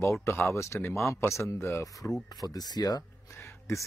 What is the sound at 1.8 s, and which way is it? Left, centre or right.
Speech, left.